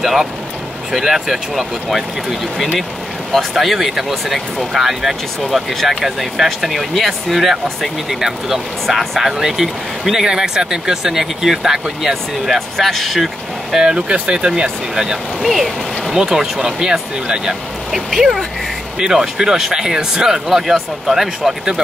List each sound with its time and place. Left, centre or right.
0.0 s speech: centre
3.5 s speech: centre
5.8 s speech: centre
6.0 s speech: centre
13.7 s speech: right
14.5 s speech: centre
15.4 s speech: centre
16.1 s speech: centre
18.9 s speech: centre